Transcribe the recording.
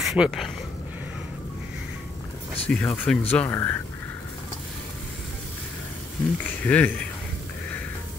Flip. See how things are. Okay.